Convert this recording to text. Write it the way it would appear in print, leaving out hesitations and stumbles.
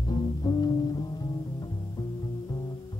(no speech)